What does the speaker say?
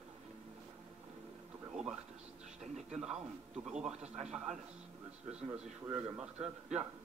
Du beobachtest ständig den Raum. Du beobachtest einfach alles. Du willst wissen, was ich früher gemacht habe? Ja.